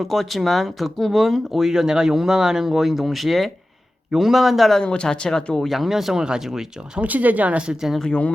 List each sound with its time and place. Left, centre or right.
0.0 s speech: centre
4.8 s speech: left
5.6 s speech: centre
7.0 s speech: right